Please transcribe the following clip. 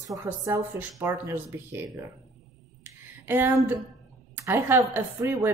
for her selfish partner's behavior. And I have a free